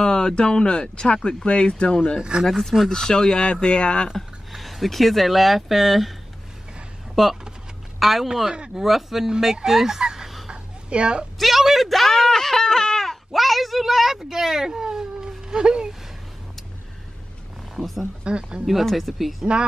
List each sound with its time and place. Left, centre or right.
0.0 s a sound: left
0.4 s speech: left
2.4 s speech: centre
3.6 s speech: left
4.1 s speech: centre
7.2 s speech: centre
10.5 s a sound: right
11.3 s speech: centre
12.1 s a sound: centre
13.3 s speech: centre
14.1 s speech: centre
17.7 s speech: centre
18.2 s speech: right
18.9 s speech: centre